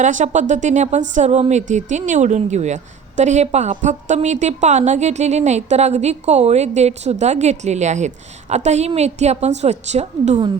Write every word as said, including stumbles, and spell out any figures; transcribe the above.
तर अशा पद्धतीने आपण सर्व मेथी ती निवडून घेऊया. तर हे पहा, फक्त मी ते पानं घेतलेली नाही तर अगदी कोवळे देठसुद्धा घेतलेले आहेत. आता ही मेथी आपण स्वच्छ धुवून.